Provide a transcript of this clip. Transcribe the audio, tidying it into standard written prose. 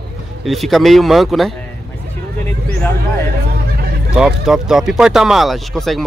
Ele fica meio manco, né? É, mas se tirou o delay do pedal já era. Top, top, top. E porta-mala? A gente consegue